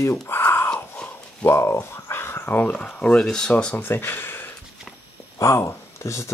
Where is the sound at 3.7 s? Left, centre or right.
Left.